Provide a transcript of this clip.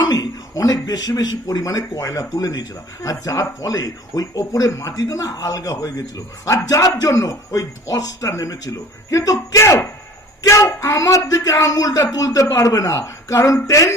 আমি অনেক বেশি বেশি পরিমাণে কয়লা তুলে নিয়েছিলাম, আর যার ফলে ওই ওপরে মাটিটা না আলগা হয়ে গেছিল, আর যার জন্য ওই ধসটা নেমেছিল। কিন্তু কেউ কেউ আমার দিকে আঙুলটা তুলতে পারবে না, কারণ।